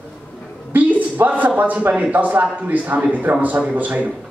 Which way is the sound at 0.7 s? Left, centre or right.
Right.